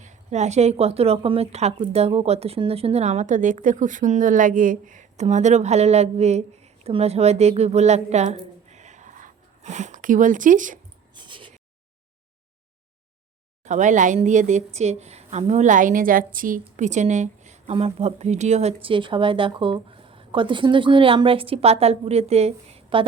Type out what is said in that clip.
রাজশাহী কত রকমের ঠাকুর দেখো, কত সুন্দর সুন্দর। আমার তো দেখতে খুব সুন্দর লাগে, তোমাদেরও ভালো লাগবে, তোমরা সবাই দেখবে ব্লগটা। কি বলছিস? সবাই লাইন দিয়ে দেখছে, আমিও লাইনে যাচ্ছি, পিছনে আমার ভিডিও হচ্ছে। সবাই দেখো কত সুন্দর সুন্দর। আমরা এসেছি পাতালপুরেতে।